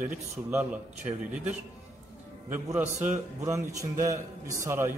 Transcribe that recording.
Surlarla çevrilidir. Ve buranın içinde bir saray.